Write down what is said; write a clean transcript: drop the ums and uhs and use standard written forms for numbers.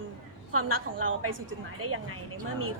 ความรักของเราไปสู่จุดหมายได้ยังไงในเมื่อมี